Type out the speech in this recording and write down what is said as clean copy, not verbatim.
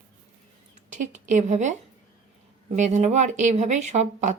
ঠিক এভাবে বেঁধে নেবো। আর এইভাবেই সব।